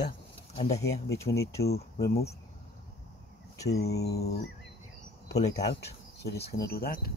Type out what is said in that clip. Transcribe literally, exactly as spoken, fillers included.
Under here, which we need to remove to pull it out. So just gonna do that.